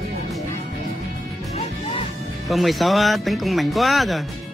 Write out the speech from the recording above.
Con 16 tấn công mạnh quá rồi.